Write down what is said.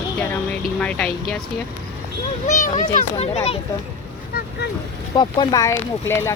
અત્યારે અમે ડીમાર્ટ આવી ગયા છીએ. હવે જઈશું અંદર. આજે તો પોપકોર્ન બાય મોકલેલા.